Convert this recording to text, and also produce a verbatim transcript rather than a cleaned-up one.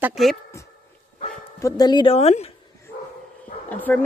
Takip. Put the lid on. And ferment.